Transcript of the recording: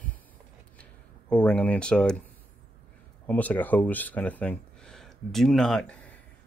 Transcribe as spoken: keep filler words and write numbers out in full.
O-ring on the inside, almost like a hose kind of thing. Do not